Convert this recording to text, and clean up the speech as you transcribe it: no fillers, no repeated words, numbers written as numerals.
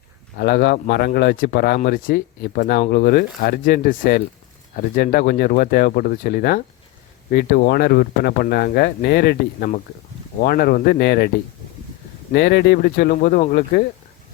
அழகாக மரங்களை வச்சு பராமரித்து இப்போ தான் அவங்களுக்கு ஒரு அர்ஜென்ட்டு சேல், அர்ஜென்ட்டாக கொஞ்சம் ரூபா தேவைப்படுது சொல்லி தான் வீட்டு ஓனர் விற்பனை பண்ணாங்க. நேரடி நமக்கு ஓனர் வந்து நேரடி நேரடி இப்படி சொல்லும்போது உங்களுக்கு.